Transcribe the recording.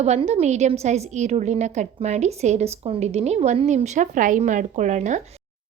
ಒಂದು medium size ಈರುಳ್ಳಿನ cut ಮಾಡಿ ಸೇರಿಸ್ಕೊಂಡಿದ್ದೀನಿ. ಒಂದು ನಿಮಿಷ ಫ್ರೈ ಮಾಡ್ಕೊಳ್ಳೋಣ.